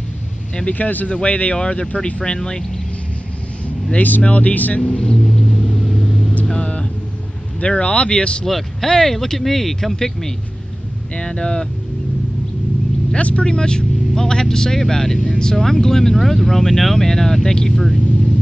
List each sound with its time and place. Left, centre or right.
0.7 s speech: left; by 2.6 s centre
4.2 s speech: left
4.9 s speech: centre
6.4 s vehicle: left
7.6 s speech: left
8.5 s speech: centre
11.1 s speech: left
13.1 s speech: left
15.5 s speech: centre